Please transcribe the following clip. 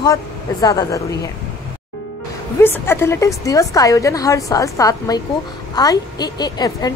बहुत ज़्यादा ज़रूरी है। विश्व एथलेटिक्स दिवस का आयोजन हर साल 7 मई को IAAF।